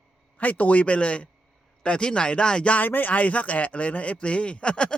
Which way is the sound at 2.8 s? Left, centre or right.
Left.